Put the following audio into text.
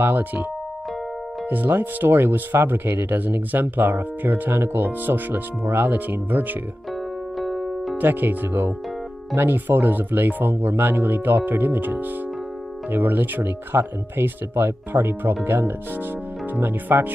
His life story was fabricated as an exemplar of puritanical socialist morality and virtue. Decades ago, many photos of Leifeng were manually doctored images. They were literally cut and pasted by party propagandists to manufacture